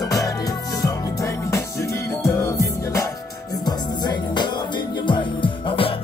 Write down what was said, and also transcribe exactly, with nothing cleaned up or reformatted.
No matter if you're lonely, baby, you need a thug in your life. And busters ain't love in your right. I'd rather